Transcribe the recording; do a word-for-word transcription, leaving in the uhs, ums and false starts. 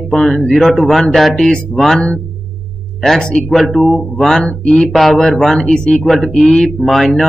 zero to one, that is one x equal to one e power one is equal to e minus.